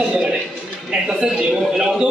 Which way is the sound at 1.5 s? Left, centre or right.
Centre.